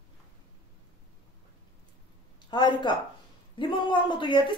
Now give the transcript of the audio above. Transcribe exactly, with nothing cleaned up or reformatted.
Harika. Limonun olmadığı yerde